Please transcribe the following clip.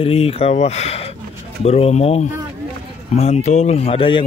Dari Kawah Bromo Mantul, ada yang